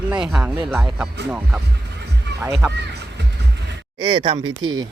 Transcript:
ในห้างได้หลายครับพี่น้องครับ ไปครับ เอ๊ะทำพิธี